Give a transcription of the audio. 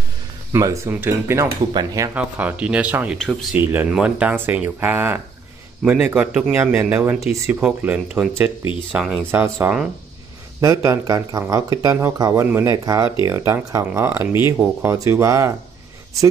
မႂ်ႇသုင်ထိုင် ပီႈၼွင်ႉၽူႈပၼ်ႁႅင်းႁဝ်းၶဝ် တီႈၼႂ်းၶျွင်ႈယူႇထုပ်ႉ သီလိူၼ်မူၼ်း တင်းသဵင်ႈယူႇၶႃႈ။ မိူဝ်ႈၼႆႉၵေႃႈ တူၵ်းယၢမ်းမႅၼ်ႈ ၼႂ်းဝၼ်းထီႉ 16 လိူၼ်ထူၼ်ႈ 7 ပီ 2022။ ၼႂ်းတွၼ်ႈၵၢၼ်ၶၢဝ်ႇငၢဝ်းၶိုၵ်ႉတွၼ်းႁဝ်းၶႃႈ ဝၼ်းမိူဝ်ႈၼႆႉၶႃႈ တေဢဝ်တင်းၶၢဝ်ႇငၢဝ်း ဢၼ်မီးႁူဝ်ၶေႃႈၸိုဝ်ႈဝႃႈ သိုၵ်း